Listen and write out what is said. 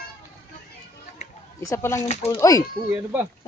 Isa pa lang yung pool. Oy! Uy, ano ba?